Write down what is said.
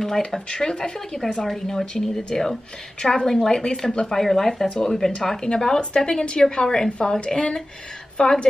Light of truth. I feel like you guys already know what you need to do. Traveling lightly, simplify your life. That's what we've been talking about. Stepping into your power and fogged in. Fogged.